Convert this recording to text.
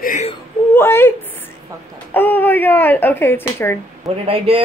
What? Fucked up. Oh my god. Okay, it's your turn. What did I do?